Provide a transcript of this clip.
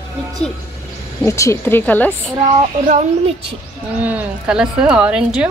మిర్చి. మిర్చి 3 colours. Round మిర్చి. Colours orange.